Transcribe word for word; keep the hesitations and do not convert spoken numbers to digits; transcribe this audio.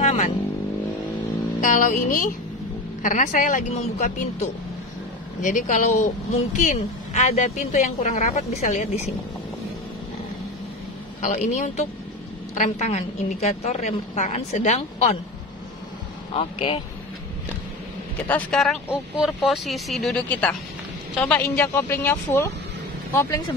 Aman. Kalau ini karena saya lagi membuka pintu. Jadi kalau mungkin ada pintu yang kurang rapat bisa lihat di sini. Nah, kalau ini untuk rem tangan, indikator rem tangan sedang on. Oke. Kita sekarang ukur posisi duduk kita. Coba injak koplingnya full. Kopling.